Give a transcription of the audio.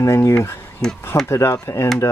And then you pump it up, and